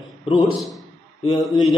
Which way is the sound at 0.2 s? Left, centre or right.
Left.